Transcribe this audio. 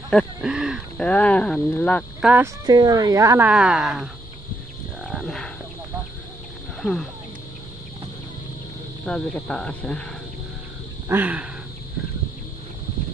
Yan, La Castellana. Yan. Sabi kataas ah.